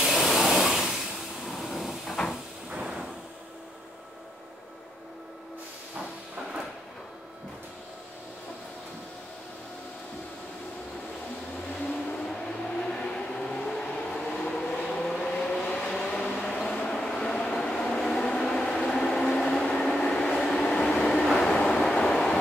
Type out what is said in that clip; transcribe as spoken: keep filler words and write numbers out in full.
(no speech)